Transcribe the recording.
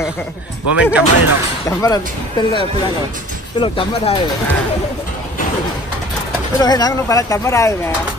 บ่แม่นจำบ่ได้หรอก จำบ่ได้ เป็นอะไร เป็นอะไร เป็นโรคจำบ่ได้ เป็นโรคให้หนังลงไปแล้วจำบ่ได้แหม